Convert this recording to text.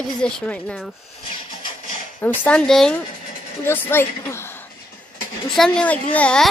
Position right now. I'm standing just like I'm standing like there.